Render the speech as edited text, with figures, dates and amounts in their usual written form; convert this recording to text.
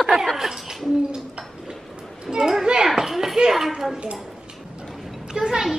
对呀，嗯，不是这样，就是这样抄写。就剩一。